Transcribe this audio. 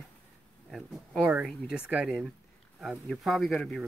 or you just got in, you're probably going to be